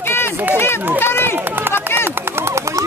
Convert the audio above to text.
In! Back in!